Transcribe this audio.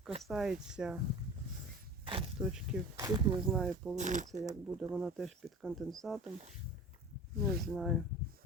Касається листочків. Тут не знаю, полуниця як буде, вона теж під конденсатом. Не знаю.